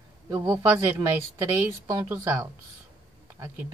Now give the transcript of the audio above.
Eu vou fazer mais 3 pontos altos. Aqui.